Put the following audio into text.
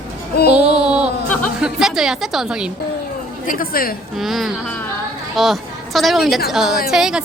오, 세트야, 세트 완성임. 탱크스. 첫 앨범인데 최애가.